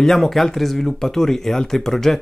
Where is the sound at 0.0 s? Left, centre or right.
Centre.